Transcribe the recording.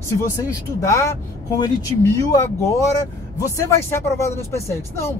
Se você estudar com Elite 1000 agora, você vai ser aprovado no EsPCEx. Não.